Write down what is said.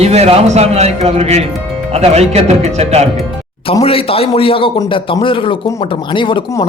EV Ramasamy Nayakkar அவர்கள் அந்த வைக்கத்திற்கு சென்றார்கள். தமிழை தாய்மொழியாக கொண்ட தமிழர்களுக்கும் மற்றும் அனைவருக்கும்.